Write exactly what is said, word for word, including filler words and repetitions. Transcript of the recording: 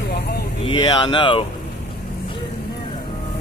Yeah, I know.